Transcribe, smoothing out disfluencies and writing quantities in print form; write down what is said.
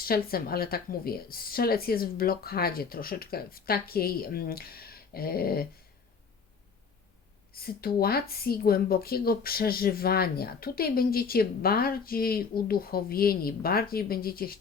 Strzelcem, ale tak mówię, strzelec jest w blokadzie, troszeczkę w takiej sytuacji głębokiego przeżywania. Tutaj będziecie bardziej uduchowieni, bardziej będziecie